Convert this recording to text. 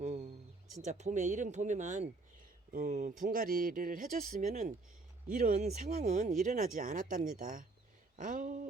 진짜 봄에 이른 봄에만 분갈이를 해줬으면은 이런 상황은 일어나지 않았답니다. 아우.